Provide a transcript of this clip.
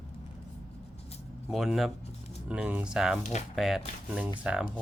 บนครับ 1368 13